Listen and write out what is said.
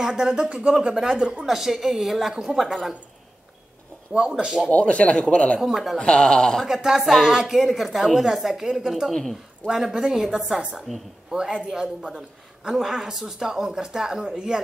Haddana dadka gobolka Banaadir u dhashay ay yihiin, laakiin kuma dhalan, waa u dhashay. Waa u dhashay laakiin kuma dhalan. Kuma dhalan. Marka taasaa keeni karta, hawadaasaa keeni karto. Waana badan yihiin dad saasa oo aad iyo aad u badan. Anu waxaan xasuustaa oon gartaa anuu ciyaal.